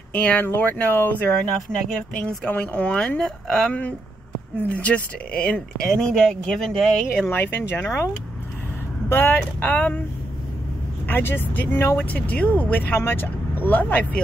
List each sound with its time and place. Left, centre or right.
0.1 s speech: centre
4.6 s speech: centre
7.2 s speech: left
9.1 s speech: left
11.1 s speech: left